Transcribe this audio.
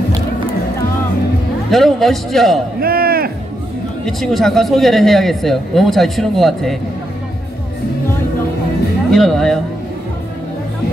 여러분 멋있죠? 네. 이 친구 잠깐 소개를 해야겠어요. 너무 잘 추는 것 같아. 일어나요.